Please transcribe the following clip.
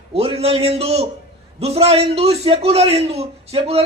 Original Hindu. दुसरा Hindu secular Hindu. Secular.